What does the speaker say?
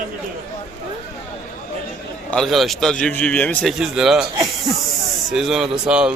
Arkadaşlar civciv yemi 8 lira. Sezona da sağ.